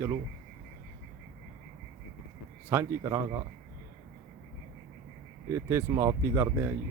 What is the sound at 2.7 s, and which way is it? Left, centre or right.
Speech, centre.